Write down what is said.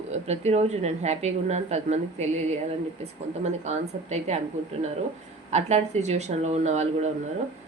ప్రతిరోజు నేను హ్యాపీగా ఉన్నాను 10 మందికి తెలియజేయాలని చెప్పేసి కొంతమంది కాన్సెప్ట్ అయితే అనుకుంటున్నారు. అట్లాంటి సిచ్యువేషన్లో ఉన్న వాళ్ళు కూడా ఉన్నారు.